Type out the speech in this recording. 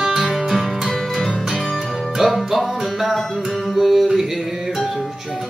Up on the mountain where the air is so change.